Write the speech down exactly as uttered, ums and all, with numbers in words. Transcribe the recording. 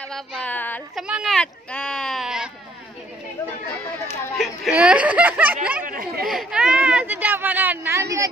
Apa-apa. Semangat. Nah. Ah, sedap makan. Nanti.